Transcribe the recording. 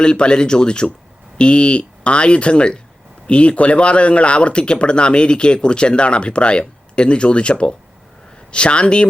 പലരും ചോദിച്ചു, ഈ ആയുധങ്ങൾ, ഈ കൊലപാതകങ്ങൾ ആവർത്തിക്കപ്പെടുന്ന അമേരിക്കയെക്കുറിച്ച് എന്താണ് അഭിപ്രായം എന്ന് ചോദിച്ചപ്പോൾ ശാന്തിയും